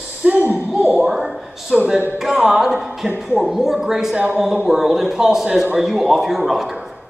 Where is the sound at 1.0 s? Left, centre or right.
Centre.